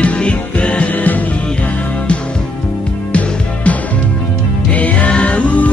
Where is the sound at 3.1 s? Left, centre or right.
Left.